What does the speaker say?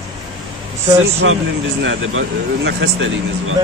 Sizin probleminiz nədir? Nə xəstəliyiniz var?